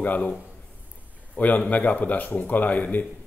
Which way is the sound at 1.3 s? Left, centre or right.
Left.